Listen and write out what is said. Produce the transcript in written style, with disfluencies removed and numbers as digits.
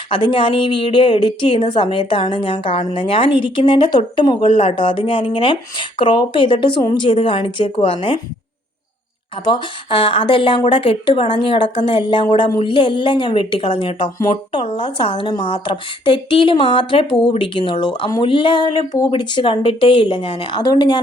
അത് ഞാൻ ഈ വീഡിയോ എഡിറ്റ് ചെയ്യുന്ന സമയത്താണ് ഞാൻ കാണുന്നത്. ഞാൻ ഇരിക്കുന്നതിന്റെ തൊട്ട് മുകളിലാട്ടോ. അത് ഞാനിങ്ങനെ ക്രോപ്പ് ചെയ്തിട്ട് സൂം ചെയ്ത് കാണിച്ചേക്കുവാന്നേ. അപ്പോൾ അതെല്ലാം കൂടെ കെട്ട് പണഞ്ഞ് കിടക്കുന്ന എല്ലാം കൂടെ മുല്ലയെല്ലാം ഞാൻ വെട്ടിക്കളഞ്ഞു കേട്ടോ. മൊട്ടുള്ള സാധനം മാത്രം, തെറ്റിയിൽ മാത്രമേ പൂ പിടിക്കുന്നുള്ളൂ. ആ മുല്ലയിൽ പൂ പിടിച്ച് കണ്ടിട്ടേ ഇല്ല ഞാൻ. അതുകൊണ്ട് ഞാൻ.